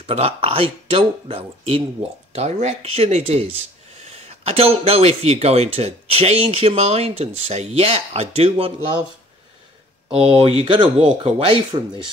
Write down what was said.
But I don't know in what direction it is. I don't know if you're going to change your mind and say, yeah, I do want love, or you're going to walk away from this.